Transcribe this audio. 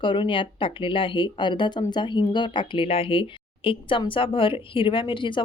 करून यात टाकलेला आहे. अर्धा चमचा हिंग टाकलेला आहे. 1 चमचाभर हिरव्या मिरचीचा.